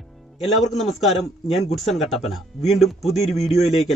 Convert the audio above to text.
എല്ലാവർക്കും നമസ്കാരം. ഞാൻ ഗുഡ്സൺ കട്ടപ്പന. വീണ്ടും പുതിയൊരു വീഡിയോയിലേക്ക്.